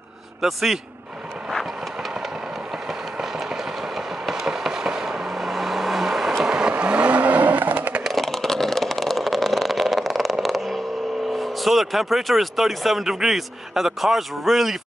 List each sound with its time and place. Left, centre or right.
0.4 s speech: centre
3.2 s a sound: centre
6.4 s vehicle: centre; by 8.0 s right
8.1 s vehicle: centre
11.3 s speech: centre